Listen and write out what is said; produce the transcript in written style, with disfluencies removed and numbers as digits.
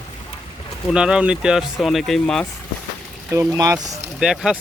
ওনারাও নিতে আসছে অনেকেই মাছ, এবং মাছ দেখা।